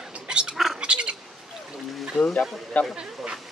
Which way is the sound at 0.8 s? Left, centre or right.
Right.